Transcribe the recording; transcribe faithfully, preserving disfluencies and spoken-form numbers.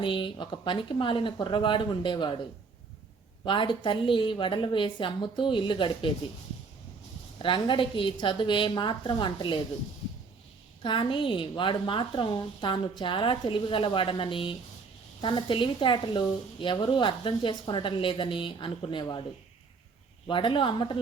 అని ఒక పనికి మాలిన కుర్రవాడు ఉండేవాడు. వాడి తల్లి వడలు వేసి అమ్ముతూ ఇల్లు గడిపేది. రంగడికి చదువే మాత్రం అంటలేదు. కానీ వాడు మాత్రం తాను చాలా తెలివిగలవాడనని, తన తెలివితేటలు ఎవరూ అర్థం చేసుకొనటం లేదని అనుకునేవాడు. వడలు అమ్మటం.